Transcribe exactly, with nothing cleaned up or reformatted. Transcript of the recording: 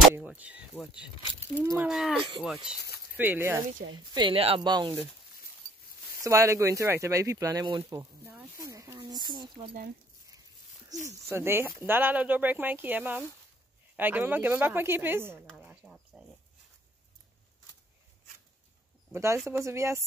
Okay, watch, watch, watch, watch. Failure. Let me try. Failure abound. So why are they going to write it by people and them own for? No, I can't find the place, but then. So they, that I don't break my key, ma'am. Alright, give me, give me back my key, please. But that's supposed to be a